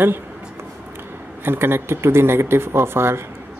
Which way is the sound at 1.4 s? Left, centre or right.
Right.